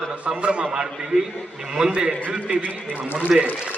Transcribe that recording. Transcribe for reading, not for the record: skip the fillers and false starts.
ಸಂಭ್ರಮ ಮಾಡ್ತೀವಿ, ನಿಮ್ ಮುಂದೆ ನಿಲ್ತೀವಿ, ನಿಮ್ಮ ಮುಂದೆ.